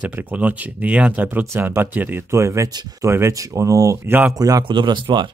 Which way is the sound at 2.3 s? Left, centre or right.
Right.